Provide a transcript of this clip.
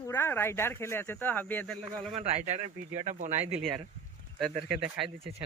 পুরা রাইডার খেলে আছে। তো আমি এদের লগে অলপমান রাইডারের ভিডিওটা বানাই দিলি আর এদেরকে দেখাই দিচ্ছে।